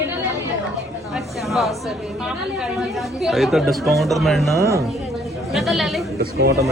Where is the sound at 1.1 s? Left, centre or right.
Centre.